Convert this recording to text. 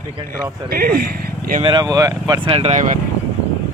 Pick and drop service. ये मेरा वो है पर्सनल ड्राइवर।